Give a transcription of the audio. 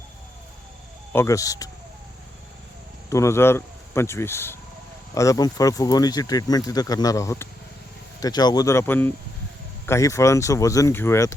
August 2025. आज आपण फळ फुगवणीची ट्रीटमेंट तिथं करणार आहोत. त्याच्या अगोदर आपण काही फळांचं वजन घेऊयात.